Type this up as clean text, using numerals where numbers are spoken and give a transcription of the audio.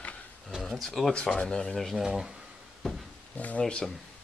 It looks fine though. I mean, there's no, well, there's some.